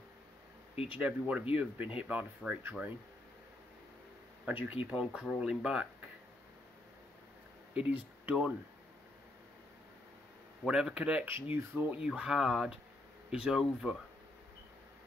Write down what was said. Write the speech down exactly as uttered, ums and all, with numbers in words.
Each and every one of you have been hit by the freight train, and you keep on crawling back. It is done. Whatever connection you thought you had is over.